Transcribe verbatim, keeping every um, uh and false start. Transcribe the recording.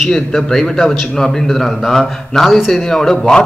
விஷயத்தை பிரைவேட்டாக வச்சுக்கணும் அப்படின்றதுனால தான் நாகை சைதன்யாவோட.